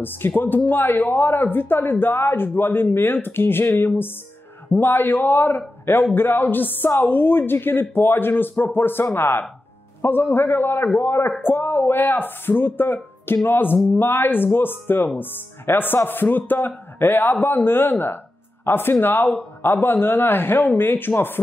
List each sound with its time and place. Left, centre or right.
0.4 s speech: left